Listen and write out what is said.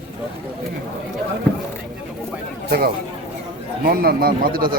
দেখাও, নর না, না মাদিটা।